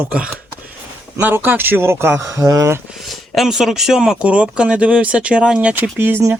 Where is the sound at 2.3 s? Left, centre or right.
Right.